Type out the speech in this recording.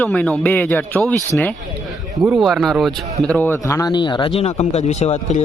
મહિનો 2024ને ગુરુવારના રોજ મિત્રો ધાણાની હરાજીના કામકાજ વિશે વાત કરીએ.